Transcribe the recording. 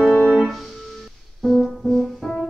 (no speech)